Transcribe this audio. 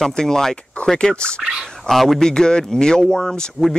Something like crickets would be good. Mealworms would be